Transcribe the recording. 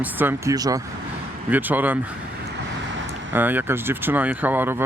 Scenki, że wieczorem jakaś dziewczyna jechała rowerem.